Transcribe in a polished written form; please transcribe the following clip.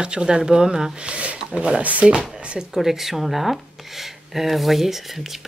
D'album, voilà, c'est cette collection-là. Vous voyez, ça fait un petit peu.